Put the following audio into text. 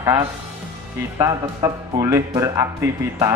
Kita tetap boleh beraktivitas.